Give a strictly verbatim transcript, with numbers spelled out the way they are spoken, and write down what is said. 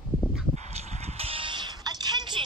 Attention!